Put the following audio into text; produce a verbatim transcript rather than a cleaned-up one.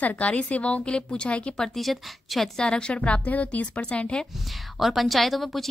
सरकारी सेवाओं के लिए पूछा है कि प्रतिशत क्षैतिज आरक्षण प्राप्त है तो तीस परसेंट है। और पंचायतों में पूछी।